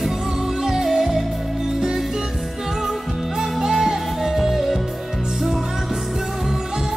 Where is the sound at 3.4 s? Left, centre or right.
Centre.